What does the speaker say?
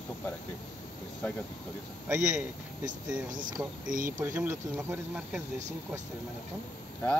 Para que pues salgas victorioso. Oye, Francisco, y por ejemplo, tus mejores marcas de 5 hasta el maratón. Ah,